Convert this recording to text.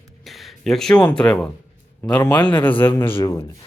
Якщо вам треба нормальне резервне живлення,